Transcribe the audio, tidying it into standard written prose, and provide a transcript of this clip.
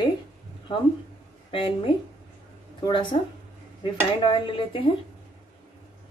हम पैन में थोड़ा सा रिफाइंड ऑयल ले लेते हैं।